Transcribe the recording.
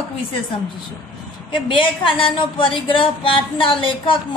વિશે સમજીશું કે બે ખાનાનો પરિગ્રહ પાઠના લેખક.